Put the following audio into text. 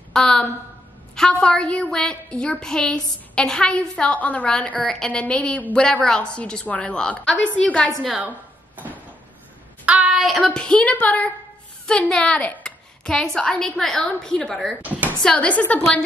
How far you went, your pace, and how you felt on the run, and then maybe whatever else you just want to log. Obviously, you guys know I am a peanut butter fanatic. Okay, so I make my own peanut butter. So this is the blend.